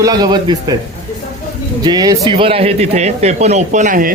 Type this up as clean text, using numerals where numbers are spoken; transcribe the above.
गवत दिसतंय. जे सीवर आहे तिथे ते पण ओपन आहे.